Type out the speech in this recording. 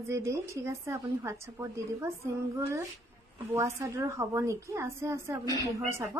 দি ঠিক আছে, আপুনি হোৱাটছএপত দি দিব। ছিংগল বোৱা চাদৰ হ'ব নেকি? আছে, আছে, আপুনি কিহৰ চাব।